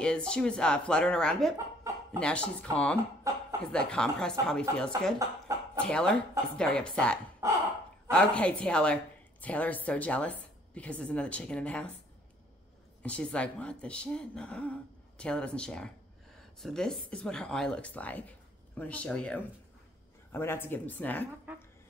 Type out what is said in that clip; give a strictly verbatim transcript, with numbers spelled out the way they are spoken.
Is she was uh, fluttering around a bit, but now she's calm because the compress probably feels good. Taylor is very upset. Okay, Taylor. Taylor is so jealous because there's another chicken in the house. And she's like, what the shit? No. Taylor doesn't share. So this is what her eye looks like. I'm gonna show you. I went out to give them snack.